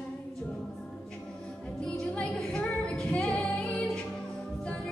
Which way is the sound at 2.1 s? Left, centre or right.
Centre.